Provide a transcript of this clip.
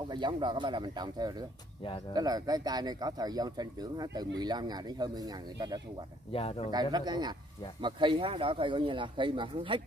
Cái giống đó có phải là mình trồng theo nữa. Dạ rồi. Tức là cái cây này có thời gian sinh trưởng từ 15 ngày đến 20 ngày người ta đã thu hoạch rồi. Dạ rồi. Cây rất ngắn ngày. Dạ. Mà khi đó coi như là khi mà hắn hết.